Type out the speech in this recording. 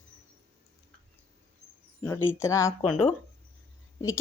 ನೋಡಿ, ಈ ಥರ ಹಾಕ್ಕೊಂಡು ಇದಕ್ಕೆ.